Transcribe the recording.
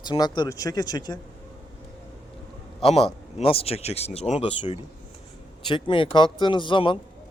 Tırnakları çeke çeke, ama nasıl çekeceksiniz onu da söyleyeyim. Çekmeye kalktığınız zaman